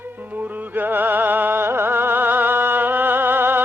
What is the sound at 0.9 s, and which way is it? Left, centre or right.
Music, right.